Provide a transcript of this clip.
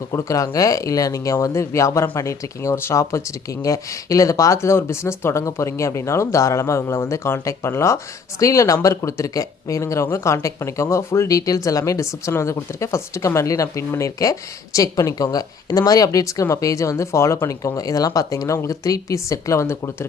கொடுக்குறாங்க. இல்லை நீங்கள் வந்து வியாபாரம் பண்ணிகிட்ருக்கீங்க, ஒரு ஷாப் வச்சுருக்கீங்க, இல்லை இதை பார்த்து தான் ஒரு பிஸ்னஸ் தொடங்க போகிறீங்க அப்படின்னாலும் தாராளமாக இவங்களை வந்து காண்டாக்ட் பண்ணலாம். ஸ்க்ரீனில் நம்பர் கொடுத்துருக்கேன், வேணுங்கிறவங்க காண்டாக்ட் பண்ணிக்கோங்க. ஃபுல் டீட்டெயில்ஸ் எல்லாமே டிஸ்கிரிப்ஷன் வந்து கொடுத்துருக்கேன். ஃபஸ்ட்டு கமெண்ட்லேயே நான் பின் பண்ணியிருக்கேன், செக் பண்ணிக்கோங்க. இந்த மாதிரி அப்டேட்ஸ்க்கு நம்ம பேஜை வந்து ஃபாலோ பண்ணிக்கோங்க. இதெல்லாம் பார்த்தீங்கன்னா உங்களுக்கு 3 பீஸ் செட்டில் வந்து கொடுத்துருக்காங்க.